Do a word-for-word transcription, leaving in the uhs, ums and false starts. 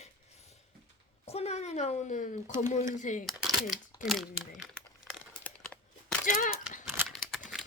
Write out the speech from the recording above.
코난에 나오는 검은색 걔, 걔네 있는데. 짜!